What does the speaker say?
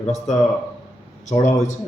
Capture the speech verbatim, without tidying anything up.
রাস্তা চওড়া হয়েছে।